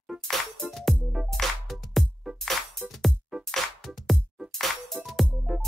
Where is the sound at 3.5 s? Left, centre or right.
Centre.